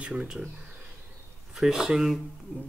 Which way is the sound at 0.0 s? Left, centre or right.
Centre.